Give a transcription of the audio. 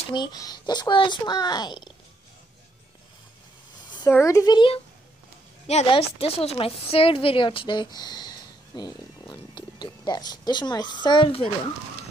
Me. This was my third video. Yeah, this was my third video today. 1, 2, 3. This is my third video.